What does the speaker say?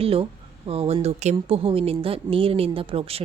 ಒಂದು ಕೆಂಪು ಹೂವಿನಿಂದ ನೀರಿನಿಂದ ಪ್ರೋಕ್ಷಣೆ.